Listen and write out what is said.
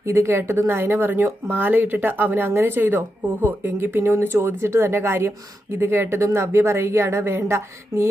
ഇത് കേട്ടതും നയന പറഞ്ഞു, മാലയിട്ടിട്ട് അവൻ അങ്ങനെ ചെയ്തോ? ഓഹോ, എങ്കിൽ പിന്നെ ഒന്ന് ചോദിച്ചിട്ട് തന്നെ കാര്യം. ഇത് കേട്ടതും നവ്യ പറയുകയാണ്, വേണ്ട, നീ